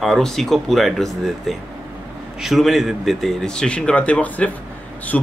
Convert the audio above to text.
ROC को पूरा address दे देते हैं, शुरू में नहीं देते। रजिस्ट्रेशन कराते वक्त सिर्फ।